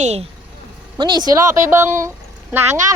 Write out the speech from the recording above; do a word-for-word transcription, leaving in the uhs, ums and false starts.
มื้อนี้สิรอไปเบิ่งหน้างาน.